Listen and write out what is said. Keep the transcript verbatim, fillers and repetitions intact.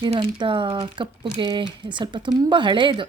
ಇರೋಂಥ ಕಪ್ಪುಗೆ ಸ್ವಲ್ಪ ತುಂಬ ಹಳೆಯದು.